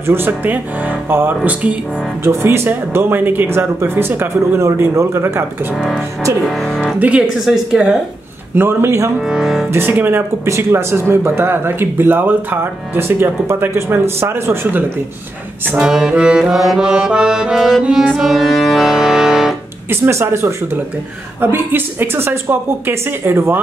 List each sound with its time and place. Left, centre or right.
0.0 s speech: right
2.2 s speech: right
7.0 s brass instrument: centre
7.4 s music: centre
8.5 s speech: right
9.3 s music: centre
9.7 s speech: right
10.4 s speech: right
15.7 s brass instrument: centre
18.2 s music: centre
19.9 s speech: right